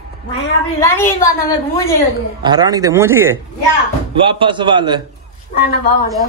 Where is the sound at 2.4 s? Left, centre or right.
Centre.